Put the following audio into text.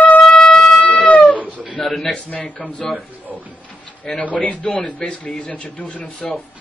Now the next man comes up, and what he's doing is basically he's introducing himself.